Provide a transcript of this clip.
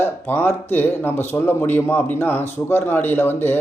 பார்த்து நம்ம சொல்ல முடியுமா அப்படின்னா, சுகர் நாடியில் வந்து